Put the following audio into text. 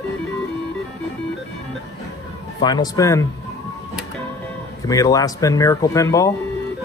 Final spin. Can we get a last spin miracle pinball?